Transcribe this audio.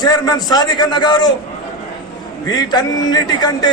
Chairman సాదికన్న గారు, వీటన్నిటికంటే.